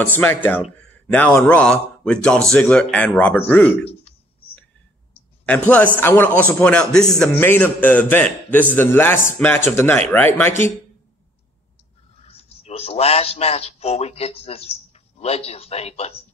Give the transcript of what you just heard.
SmackDown, now on Raw with Dolph Ziggler and Robert Roode. And plus, I want to also point out, this is the main event. This is the last match of the night, right, Mikey? It was the last match before we get to this Legends thing, but